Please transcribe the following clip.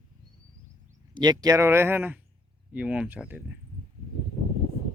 એક ક્યારો રહે ને એ હું આમ છાંટી દે.